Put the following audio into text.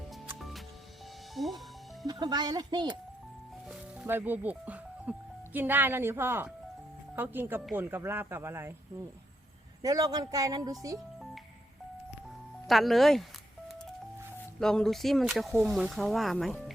โอ้ ใบอะไรนี่ ใบบัวบก กินได้นะนี่พ่อ เขากินกับป่นกับลาบกับอะไร นี่ เดี๋ยวลองกันไกลนั้นดูสิ ตัดเลย ลองดูซิมันจะคมเหมือนเขาว่าไหม